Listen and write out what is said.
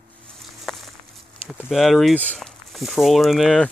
Got the batteries, controller in there.